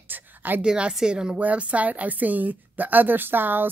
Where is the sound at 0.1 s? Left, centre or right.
Right.